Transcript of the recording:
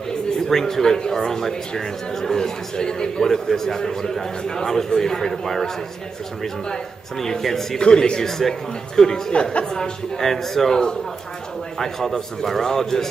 We bring to it our own life experience as it is to say, you know, what if this happened, what if that happened? I was really afraid of viruses. For some reason, something you can't see that can make you sick. Cooties. Yeah. And so I called up some virologists.